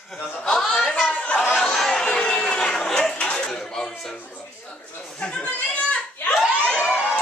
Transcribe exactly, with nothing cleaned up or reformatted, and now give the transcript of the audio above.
Det er bare du selv,